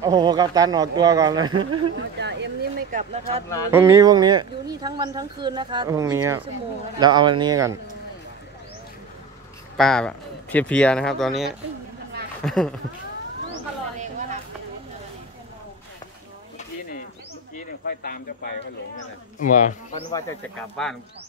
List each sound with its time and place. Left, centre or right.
0.0 s speech: centre
2.0 s a sound: right
3.4 s speech: centre
3.7 s speech: centre
9.8 s speech: centre
13.9 s a sound: right
17.8 s speech: left
20.1 s speech: centre
20.7 s speech: centre